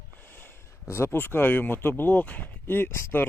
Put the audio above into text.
Запускаю мотоблок і стартую.